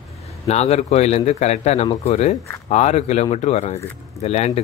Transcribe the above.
நாகர்கோயிலேருந்து கரெக்டாக நமக்கு ஒரு 6 கிலோமீட்டர் வரும் இது இந்த லேண்டு.